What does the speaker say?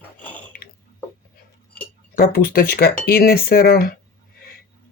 Капусточка і не сира.